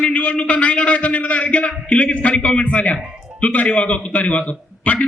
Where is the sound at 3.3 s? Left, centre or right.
Left.